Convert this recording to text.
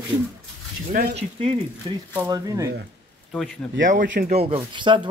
Часа 4, 3,5 точно. Я очень долго, часа 2.